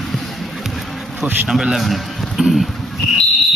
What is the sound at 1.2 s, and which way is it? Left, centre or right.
Speech, centre.